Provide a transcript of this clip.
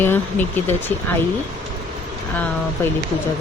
निकिताची आई पहिली पूजा.